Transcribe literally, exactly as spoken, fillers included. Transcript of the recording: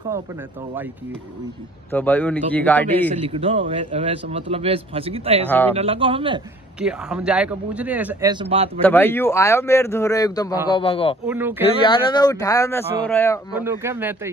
अपने तो भाई की हुई थी। तो भाई उनकी तो गाड़ी वैसे लिख दो, वै, वैसे मतलब वैसे फंस गई तो ऐसा हाँ। भी ना लगो हमें कि हम जाए का पूछ रहे ऐसे ऐसे बात तो भाई यू आयो मेरे धोरे एकदम भगो भगो। उन्हों फिर यार मैं उठाया, मैं सो रहा। उन्हों के मैं तो।